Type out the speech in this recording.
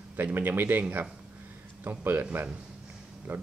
แต่มันยังไม่เด้งครับ ต้องเปิดมัน แล้ว